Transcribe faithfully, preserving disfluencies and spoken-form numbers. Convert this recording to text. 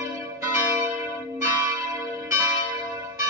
(no speech)